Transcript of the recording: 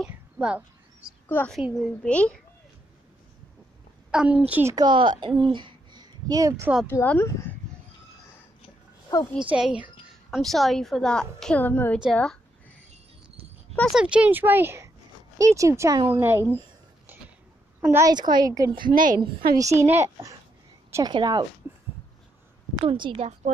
Well, Scruffy Ruby. She's got an ear problem. Hope you say I'm sorry for that killer murder. Plus, I've changed my YouTube channel name. And that is quite a good name. Have you seen it? Check it out. Don't see Death Boy.